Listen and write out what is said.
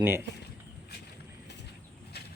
นี่